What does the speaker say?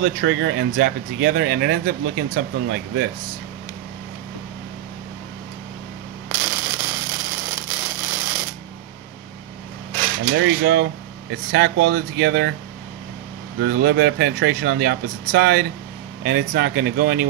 The trigger and zap it together, and it ends up looking something like this. And there you go. It's tack welded together. There's a little bit of penetration on the opposite side, and it's not going to go anywhere.